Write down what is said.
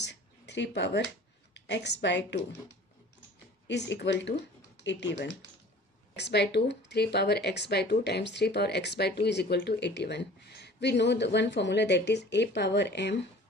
3 power x by 2 is equal to 81. X by 2, 3 power x by 2 times 3 power x by 2 is equal to 81. We know the one formula, that is a power m.